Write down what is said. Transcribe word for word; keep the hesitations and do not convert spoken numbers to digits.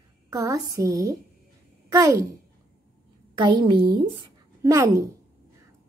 क से कई। कई मीन्स मैनी।